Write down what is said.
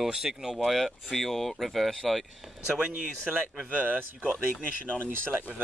Your signal wire for your reverse light. So when you select reverse, you've got the ignition on and you select reverse.